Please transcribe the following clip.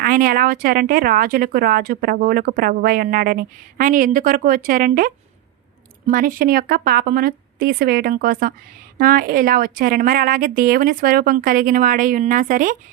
ఆయన ఎలా వచ్చారంటే రాజులకు రాజు, ప్రభువులకు ప్రభువై ఉన్నాడని. ఆయన ఎందుకొరకు వచ్చారంటే మనుష్యుని యొక్క పాపమును తీసివేయడం కోసం ఇలా వచ్చారండి. మరి అలాగే దేవుని స్వరూపం కలిగిన వాడై ఉన్నా సరే.